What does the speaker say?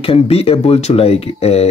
Can be able to like